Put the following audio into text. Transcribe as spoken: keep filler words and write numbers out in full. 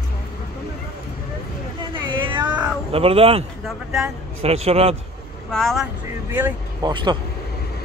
Ne, ne, ja... Dobar dan. Dobar dan. Srećan rad. Hvala, živi bili. Pošto?